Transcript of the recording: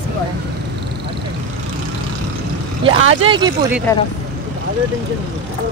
ये आ जाएगी पूरी तरह।